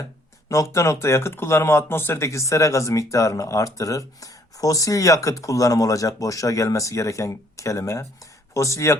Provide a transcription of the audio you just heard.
Nokta nokta yakıt kullanımı atmosferdeki sera gazı miktarını arttırır. Fosil yakıt kullanımı olacak boşluğa gelmesi gereken kelime. Fosil yakıt.